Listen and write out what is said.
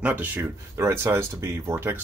Not to shoot, the right size to be vortex